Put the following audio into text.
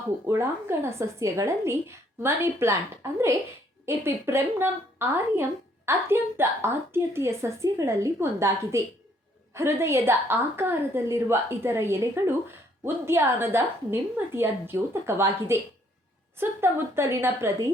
ಒಳಾಂಗಣ ಸಸ್ಯಗಳಲ್ಲಿ money plant ಅಂದರೆ ಎಪಿಪ್ರೆಮ್ನಮ್ ಆರಿಯಂ ಅತ್ಯಂತ ಆದ್ಯತೆಯ ಸಸ್ಯಗಳಲ್ಲಿ ಒಂದಾಗಿದೆ. ಹೃದಯದ ಆಕಾರದಲ್ಲಿರುವ ಇದರ ಎಲೆಗಳು ಉದ್ಯಾನದ ನೆಮ್ಮದಿಯ ದ್ಯೋತಕವಾಗಿದೆ. ಸುತ್ತಮುತ್ತಲಿನ ಪ್ರದೇಶ.